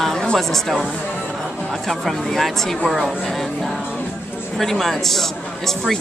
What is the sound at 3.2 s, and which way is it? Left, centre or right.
Music, centre.